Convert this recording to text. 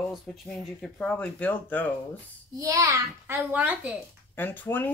Which means you could probably build those. Yeah, I want it. And 20.